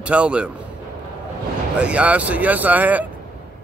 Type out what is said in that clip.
Tell them. I said, yes, I have.